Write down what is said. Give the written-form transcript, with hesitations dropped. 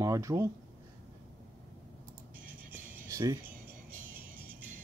Module. You see?